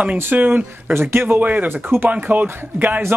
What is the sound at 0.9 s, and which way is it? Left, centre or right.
Speech, right.